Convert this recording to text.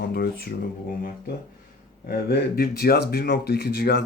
Android sürümü bulunmakta. Ve bir cihaz 1.2 GHz.